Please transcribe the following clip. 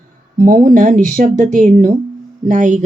ಮೌನ ನಿಶ್ಶಬ್ದತೆಯನ್ನು ನಾ ಈಗ.